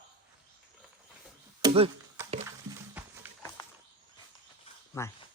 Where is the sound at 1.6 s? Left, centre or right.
Centre.